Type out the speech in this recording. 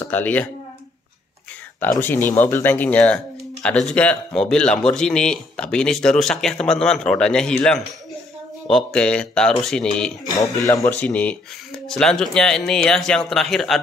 Sekali ya. Taruh sini mobil tangkinya. Ada juga mobil Lamborghini, tapi ini sudah rusak ya teman-teman, rodanya hilang. Oke, taruh sini mobil Lamborghini. Selanjutnya ini ya yang terakhir.